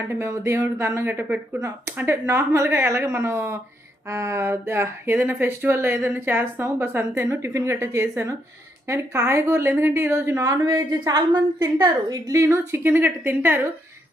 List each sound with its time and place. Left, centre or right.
0.1 s a woman's voice: right
10.8 s a woman's voice: right
12.3 s a woman's voice: right